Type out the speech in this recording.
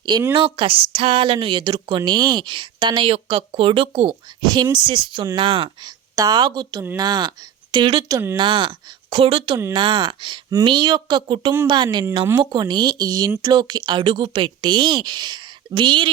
ఎన్నో కష్టాలను ఎదుర్కొని తన యొక్క కొడుకు హింసిస్తున్నా, తాగుతున్నా, తిడుతున్నా, కొడుతున్నా మీ యొక్క కుటుంబాన్ని నమ్ముకొని ఈ ఇంట్లోకి అడుగుపెట్టి వీరి.